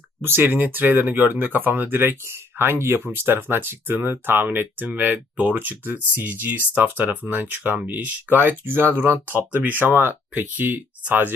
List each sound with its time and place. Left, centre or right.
0.2 s speech: right